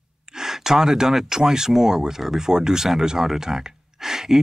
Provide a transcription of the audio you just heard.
Todd had done it twice more with her before Dussander's heart attack.